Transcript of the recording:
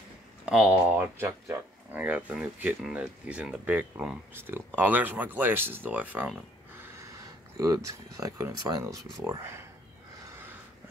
Oh, Chuck Chuck. I got the new kitten that he's in the back room still. Oh, there's my glasses, though. I found them. Good, because I couldn't find those before.